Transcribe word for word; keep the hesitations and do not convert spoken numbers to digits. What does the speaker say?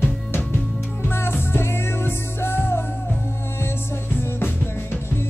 My stay was so nice, I couldn't thank you.